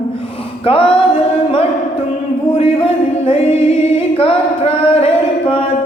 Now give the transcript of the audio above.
காதல் மட்டும் புரிவதில்லை, காற்றா நெருப்பா.